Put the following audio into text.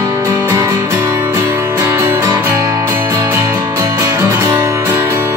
(no speech)